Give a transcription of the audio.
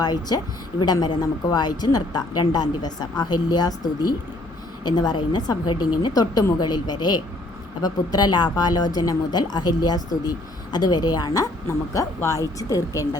വായിച്ച് ഇവിടം വരെ നമുക്ക് വായിച്ച് നിർത്താം. രണ്ടാം ദിവസം അഹല്യാസ്തുതി എന്ന് പറയുന്ന സബ് ഹെഡിങ്ങിന് തൊട്ട് മുകളിൽ വരെ. അപ്പോൾ പുത്രലാഭാലോചന മുതൽ അഹല്യാസ്തുതി അതുവരെയാണ് നമുക്ക് വായിച്ച് തീർക്കേണ്ടത്.